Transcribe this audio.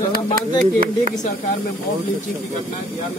हम मानते हैं कि एनडीए की सरकार में मॉब लिंचिंग की घटनाएं बिहार में।